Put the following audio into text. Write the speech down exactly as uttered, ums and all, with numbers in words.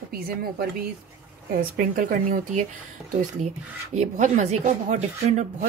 पिज़्ज़े में ऊपर भी स्प्रिंकल करनी होती है, तो इसलिए ये बहुत मज़े का, बहुत डिफरेंट और बहुत।